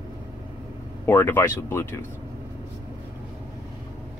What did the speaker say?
or a device with Bluetooth.